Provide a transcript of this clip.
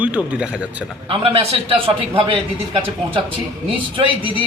Tweet অবধি দেখা যাচ্ছে না। আমরা মেসেজটা সঠিকভাবে দিদির কাছে পৌঁছাচ্ছি, নিশ্চয়ই দিদি।